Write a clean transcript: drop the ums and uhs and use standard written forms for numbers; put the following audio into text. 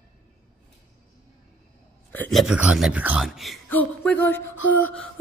Leprechaun, leprechaun. Oh my gosh.